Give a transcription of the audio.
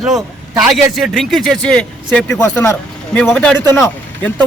తాగేసి డ్రింకింగ్ చేసి సేఫ్టీకి వస్తున్నారు. మేము ఒకటి అడుగుతున్నాం, ఎంత.